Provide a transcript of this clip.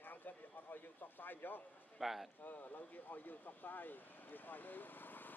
ហាមគាត់អត់ឲ្យយើងផ្សព្វផ្សាយអញ្ចឹង បាទ ឥឡូវគេឲ្យយើងផ្សព្វផ្សាយយើងខ្លាចអី។